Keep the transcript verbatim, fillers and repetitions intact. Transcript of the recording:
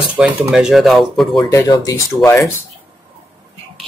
Going to measure the output voltage of these two wires.